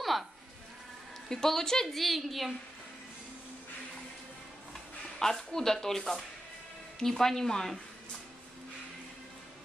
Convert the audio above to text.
И получать деньги. Откуда только? Не понимаю.